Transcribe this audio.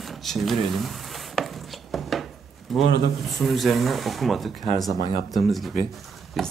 Çevirelim. Bu arada kutusunun üzerine okumadık. Her zaman yaptığımız gibi. Biz